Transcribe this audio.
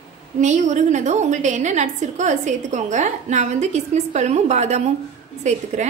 நெய் உருகுனதும் உங்கள்கிட்ட என்ன நட்ஸ் இருக்கோ அதை சேர்த்துக்கோங்க. நான் வந்து கிஸ்மிஸ் பழமும் பாதாமும் சேர்த்துக்கிறேன்.